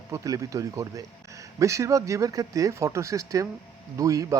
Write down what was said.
প্রতিলিপি তৈরি করবে। বেশিরভাগ জীবের ক্ষেত্রে ফটোসিস্টেম 2 বা